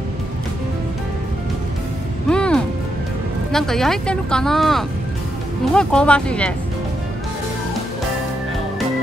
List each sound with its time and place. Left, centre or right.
2.2 s music: centre
3.5 s speech: centre